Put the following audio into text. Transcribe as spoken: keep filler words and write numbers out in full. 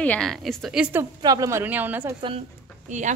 यहाँ यस्तो यस्तो प्रब्लमहरू नि आउन सक्छन्। यी।